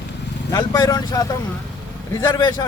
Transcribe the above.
42% reservation.